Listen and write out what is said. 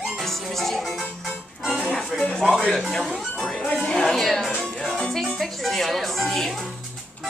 Quality of the camera is great. Thank you. Yeah. It takes pictures See, I don't too. see it.